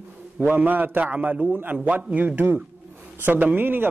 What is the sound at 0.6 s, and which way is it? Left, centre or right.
Speech, right.